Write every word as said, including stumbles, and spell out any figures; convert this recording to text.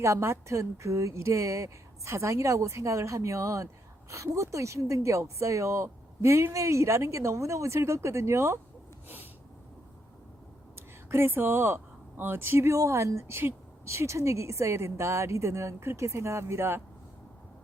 맡은 그 일의 사장이라고 생각을 하면 아무것도 힘든 게 없어요. 매일매일 일하는 게 너무너무 즐겁거든요. 그래서 어, 집요한 실, 실천력이 있어야 된다. 리더는 그렇게 생각합니다.